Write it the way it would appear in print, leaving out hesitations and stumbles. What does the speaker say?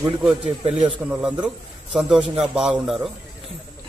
గుడికి వచ్చి పెళ్లి చేసుకున్న వాళ్ళందరూ సంతోషంగా బాగుండారు.